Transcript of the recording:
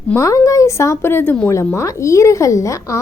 மாங்காய் சாப்பிட்றது மூலமாக ஈறுகளில்